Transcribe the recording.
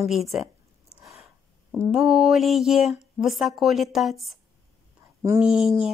Виде. Более высоко летать, менее.